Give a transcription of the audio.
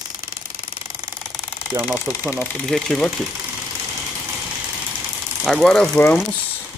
Que foi o nosso objetivo aqui. Agora vamos.